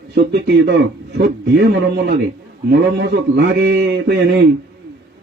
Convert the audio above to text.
Sot dokke do, sot diye molommo lage. Molommo sot lage toyeni.